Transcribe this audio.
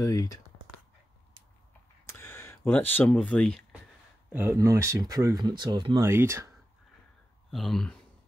Indeed. Well, that's some of the nice improvements I've made.